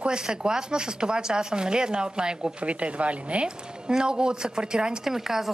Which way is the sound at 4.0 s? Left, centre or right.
Right.